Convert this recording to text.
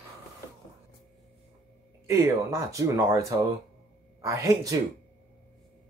Ew, not you, Naruto. I hate you.